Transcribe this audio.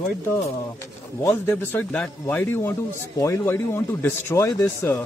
The walls they've destroyed that. Why do you want to spoil? Why do you want to destroy this?